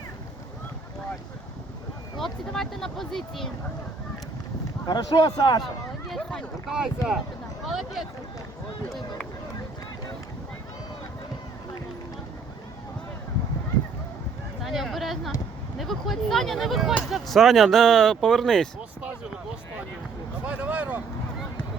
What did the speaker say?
Хлопці, давайте на позиції. Хорошо, Саша. Молодець, Саня. Вертайся. Молодець. Саня, обережно. Не виходь, Саня, не виходь за Саня, повернись. Давай, давай, Ром.